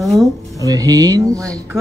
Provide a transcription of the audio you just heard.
Our hands. Oh my.